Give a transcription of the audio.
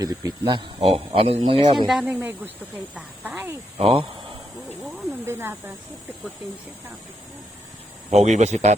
Pilipit na. Oh, ano nangyari? Kasi ang daming may gusto kay tatay. Oh, Oo, nung binata siya, pikutin siya, sabi ko. Pogi ba si tatay?